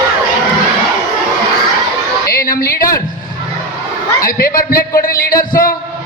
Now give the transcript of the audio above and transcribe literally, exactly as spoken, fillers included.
ಏ, ನಮ್ ಲೀಡರ್ಸ್, ಅಲ್ಲಿ ಪೇಪರ್ ಪ್ಲೇಟ್ ಕೊಡ್ರಿ ಲೀಡರ್ಸು.